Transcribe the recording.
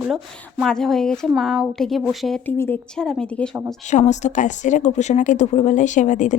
মাজা হয়ে গেছে। মা উঠে গিয়ে বসে টিভি দেখছে, আর আমি এদিকে সমস্ত কাজ সেরে গোপুসোনাকে দুপুরবেলায় সেবা দিয়ে দিলাম।